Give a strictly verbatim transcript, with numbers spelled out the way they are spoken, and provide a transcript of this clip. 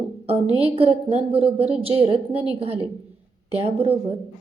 अनेक रत्नांबरोबर जे रत्न निघाले त्याबरोबर.